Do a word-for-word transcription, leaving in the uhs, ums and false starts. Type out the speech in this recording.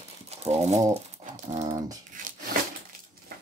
Promo and.